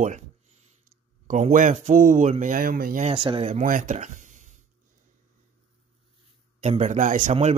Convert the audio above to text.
Con buen fútbol, Meñaño Meñaña se le demuestra. En verdad, y Samuel.